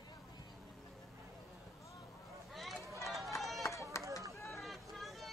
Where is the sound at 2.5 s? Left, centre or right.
Centre.